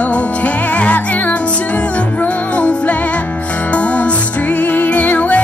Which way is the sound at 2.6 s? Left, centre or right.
Left.